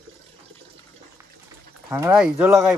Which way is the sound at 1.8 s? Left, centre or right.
Centre.